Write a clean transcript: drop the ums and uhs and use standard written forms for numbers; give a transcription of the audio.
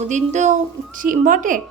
দিন তো বটে।